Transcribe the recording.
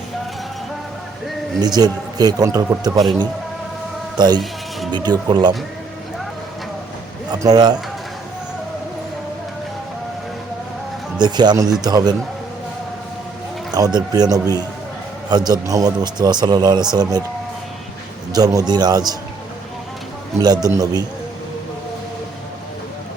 নিজেরকে control করতে পারিনি, তাই ভিডিও করলাম। আপনারা দেখে আনন্দিত হবেন। আমাদের প্রিয় নবী হযরত মুহাম্মদ মুস্তাফা সাল্লাল্লাহু আলাইহি সাল্লামের জন্মদিন আজ, মিলাদুন নবী।